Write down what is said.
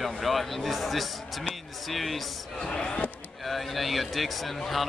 Young guy. I mean, this to me in the series, you know, you got Dixon,